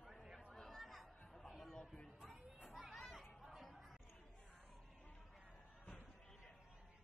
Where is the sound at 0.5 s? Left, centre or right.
Centre.